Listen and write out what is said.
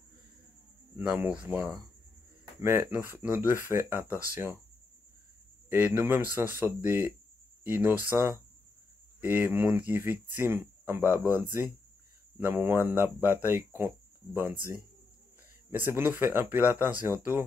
nan mouvman an. Men nou dwe fè atansyon. E nou menm se yon sòt de inosan e moun ki viktim anba bandi nan moman n ap batay kont bandi. Men se pou nou fè anpil atansyon tou.